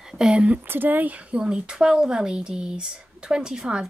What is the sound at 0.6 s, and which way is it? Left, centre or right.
Speech, right.